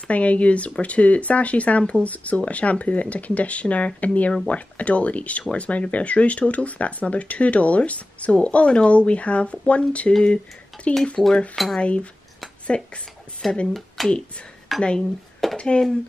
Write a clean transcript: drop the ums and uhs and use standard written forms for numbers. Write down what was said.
Thing I used were two Sashi samples, so a shampoo and a conditioner, and they were worth $1 each towards my Reverse Rouge total, so that's another $2. So all in all we have 1, 2, 3, 4, 5, 6, 7, 8, 9, 10,